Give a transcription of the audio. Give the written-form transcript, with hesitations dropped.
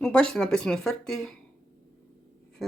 Ну, бачите, написано.